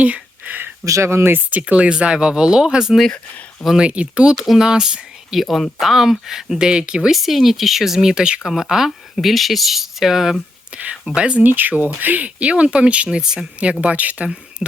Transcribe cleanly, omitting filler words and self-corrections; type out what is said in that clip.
Вже вони стікли, зайва волога з них. Вони і тут у нас, і он там. Деякі висіяні, ті, що з міточками, а більшість без нічого. І он помічниця, як бачите.